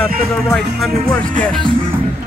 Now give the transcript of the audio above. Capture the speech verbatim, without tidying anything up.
To the right, I'm your worst guest.